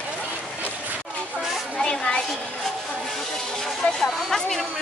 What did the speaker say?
Mas minum.